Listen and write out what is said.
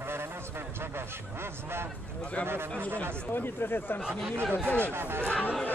Numerem 8 Grzegorz Gwiezda, numerem 11 Oni trochę tam zmienili.